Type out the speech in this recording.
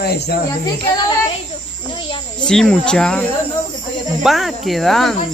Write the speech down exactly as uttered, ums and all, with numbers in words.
Y así quedó, ¿eh? Sí, mucha. Va quedando.